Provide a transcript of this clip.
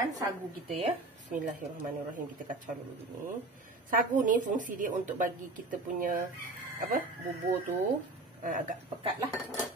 Sagu kita ya. Bismillahirrahmanirrahim. Kita kacau dulu ni. Sagu ni fungsi dia untuk bagi kita punya apa, bubur tu agak pekat lah.